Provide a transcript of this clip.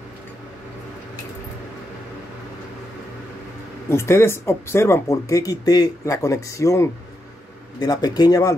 Ustedes observan por qué quité la conexión de la pequeña válvula.